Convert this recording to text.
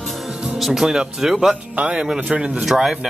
Some cleanup to do, but I am going to turn in the drive now.